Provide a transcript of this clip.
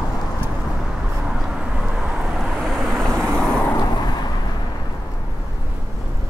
(no speech)